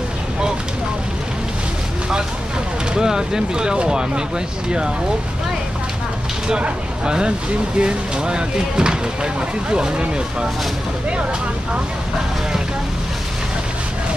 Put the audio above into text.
对啊，今天比较晚，没关系啊。反正今天我看一下电视有开吗？电视网应该没有开。没有了吗？好。